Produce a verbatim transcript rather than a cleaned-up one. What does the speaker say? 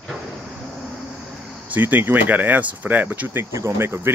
So you think you ain't got an answer for that, but you think you're gonna make a video.